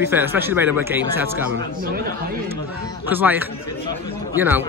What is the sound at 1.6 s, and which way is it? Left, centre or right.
Speech, right.